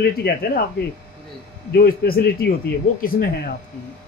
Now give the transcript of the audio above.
कहते हैं ना आपकी जो स्पेशलिटी होती है वो किस में है आपकी?